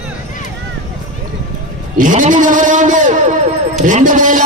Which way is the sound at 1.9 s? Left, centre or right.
Right.